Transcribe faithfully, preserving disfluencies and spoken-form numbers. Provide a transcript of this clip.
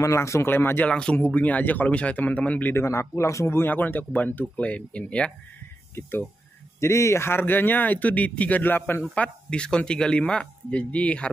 Langsung klaim aja, langsung hubungi aja. Kalau misalnya teman-teman beli dengan aku, langsung hubungi aku, nanti aku bantu klaimin ya. Gitu. Jadi harganya itu di tiga delapan empat, diskon tiga puluh lima. Jadi harga